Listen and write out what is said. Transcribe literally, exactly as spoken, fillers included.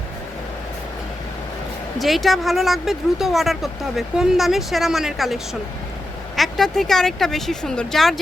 যেইটা ভালো লাগবে দ্রুত অর্ডার করতে হবে। কম দামে সেরা মানের কালেকশন, একটা থেকে আরেকটা বেশি সুন্দর। যার।